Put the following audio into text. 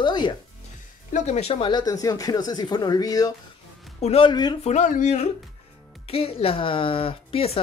Todavía. Lo que me llama la atención, que no sé si fue un olvido, fue un olvir, que las piezas